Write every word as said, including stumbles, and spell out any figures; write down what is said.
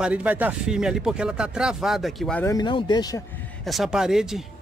Parede vai estar firme ali porque ela tá travada aqui. O arame não deixa essa parede.